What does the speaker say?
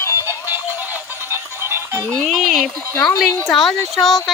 นี่น้องลิงจ๋อจะโชว์